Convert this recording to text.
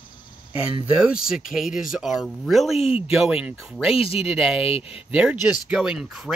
And those cicadas are really going crazy today. They're just going crazy.